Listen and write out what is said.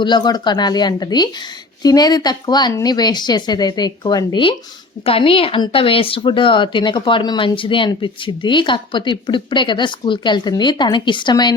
స్కూల్లో కూడా కొనాలి అంటది. తినేది తక్కువ, అన్నీ వేస్ట్ చేసేది అయితే ఎక్కువ అండి. కానీ అంత వేస్ట్ ఫుడ్ తినకపోవడమే మంచిది అనిపించింది. కాకపోతే ఇప్పుడిప్పుడే కదా స్కూల్కి వెళ్తుంది, తనకి ఇష్టమైన.